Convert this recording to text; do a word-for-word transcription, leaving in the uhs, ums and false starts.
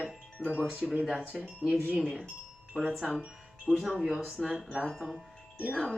We właściwej dacie, nie w zimie. Polecam późną wiosnę, lato i nawet